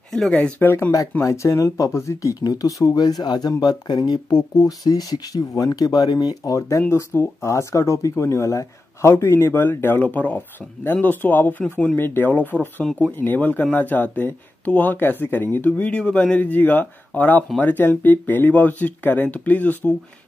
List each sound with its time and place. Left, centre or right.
0.1 s speech: centre
0.6 s speech: left
1.2 s speech: left
2.4 s speech: left
6.9 s speech: left